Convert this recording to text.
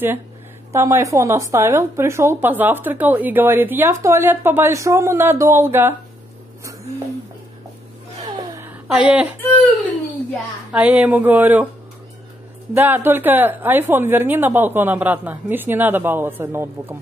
Там айфон оставил, пришел, позавтракал и говорит: я в туалет по-большому надолго. А я ему говорю: да, только айфон верни на балкон обратно. Миш, не надо баловаться ноутбуком.